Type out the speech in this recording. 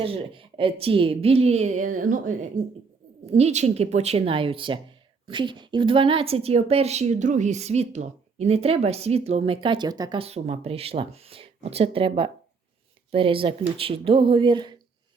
Ж ті білі ну, ніченьки починаються. І в 12, і о першій, і о другій світло. І не треба світло вмикати, отака сума прийшла. Оце треба перезаключити договір.